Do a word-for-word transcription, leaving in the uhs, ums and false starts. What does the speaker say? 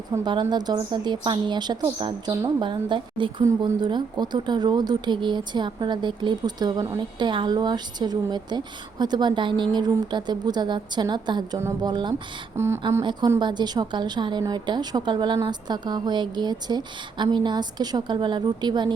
এখন বারান্দার দরজা দিয়ে পানি আসে তো তার জন্য বারান্দায়। দেখুন বন্ধুরা, কতটা রোদ উঠে গিয়েছে, আপনারা দেখলেই বুঝতে পারবেন অনেকটাই আলো আসছে রুমেতে, হয়তোবা ডাইনিংয়ের রুমটাতে বোঝা যাচ্ছে না, তার জন্য বললাম। এখন বাজে সকাল সাড়ে নয়টা। সকালবেলা নাস্তা খাওয়া হয়ে গিয়েছে। আমি না আজকে সকালবেলা রুটি বানিয়ে।